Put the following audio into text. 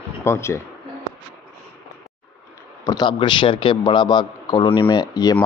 पहुंचे। प्रतापगढ़ शहर के बड़ाबाग कॉलोनी में ये।